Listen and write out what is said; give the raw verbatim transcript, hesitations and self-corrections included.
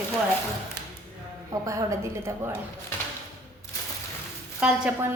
गोळ्या पण हो का, एवढ्या दिल्या त्या गोळ्या कालच्या पण.